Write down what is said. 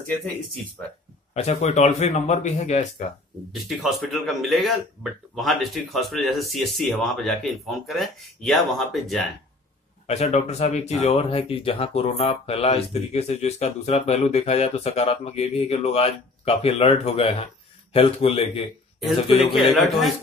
सचेत है इस चीज पर। अच्छा, कोई toll free number भी है क्या इसका? डिस्ट्रिक्ट हॉस्पिटल का मिलेगा, बट वहाँ डिस्ट्रिक्ट हॉस्पिटल जैसे CSC है वहां पे जाके इन्फॉर्म करें या वहां पे जाएं। अच्छा डॉक्टर साहब, एक चीज और है कि जहाँ कोरोना फैला इस तरीके से, जो इसका दूसरा पहलू देखा जाए तो सकारात्मक ये भी है कि लोग आज काफी अलर्ट हो गए हैं हेल्थ को लेके, हेल्थ को लेके अलर्ट तो।